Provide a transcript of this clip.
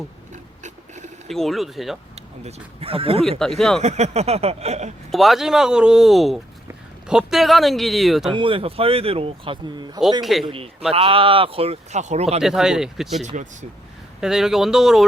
이거 올려도 되냐? 안 되지. 아, 모르겠다. 그냥 마지막으로 법대 가는 길이에요. 정문에서 사회대로 가는 학생분들이 맞지. 다 걸어가는 법대 사회대, 그치. 그렇지 그렇지. 그래서 이렇게 언덕으로.